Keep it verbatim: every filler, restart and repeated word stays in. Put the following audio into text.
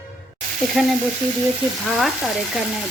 এখানে বসিয়ে দিয়েছি ভাত, আর এখানে।